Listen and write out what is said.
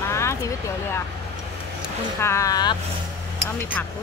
มากินก๋วยเตี๋ยวเรือ ขอบคุณครับ แล้วมีผัก